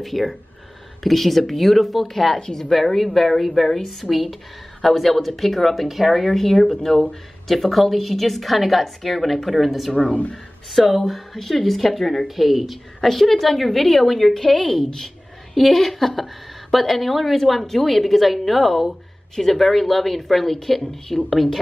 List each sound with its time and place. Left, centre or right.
0.0 s a woman's voice: centre
2.3 s a woman's voice: centre
2.7 s a woman's voice: centre
9.9 s speech: left
10.3 s a woman's voice: centre
12.3 s a woman's voice: centre